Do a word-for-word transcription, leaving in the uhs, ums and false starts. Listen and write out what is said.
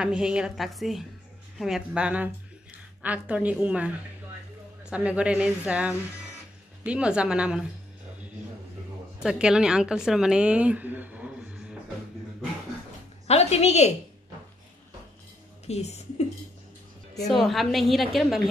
Ami hengela taxi, ami at bana aktor ni uma. Sami agora ne jam lima jam mana mana. Sakela ni uncle sir mane. Halo Timige. Peace. So hamne hira kira.